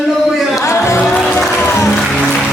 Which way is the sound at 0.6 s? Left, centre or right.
Left.